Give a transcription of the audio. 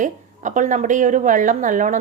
അപ്പോൾ നമ്മുടെ ഈ ഒരു വെള്ളം നല്ലോണം